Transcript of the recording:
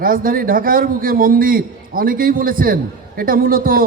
রাজধানী ঢাকার বুকে মন্দির, অনেকেই বলেছেন এটা মূলত।